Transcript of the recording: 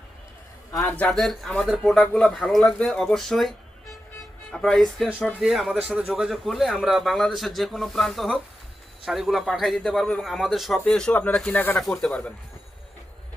আর যাদের আমাদের প্রোডাক্টগুলো ভালো লাগবে, অবশ্যই আপনারা স্ক্রিনশট দিয়ে আমাদের সাথে যোগাযোগ করলে আমরা বাংলাদেশের যে কোনো প্রান্ত হোক শাড়িগুলো পাঠিয়ে দিতে পারবো এবং আমাদের শপে এসেও আপনারা কেনাকাটা করতে পারবেন।